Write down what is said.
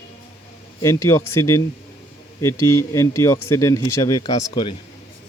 Antioxidant, এটি antioxidant হিসাবে কাজ করে।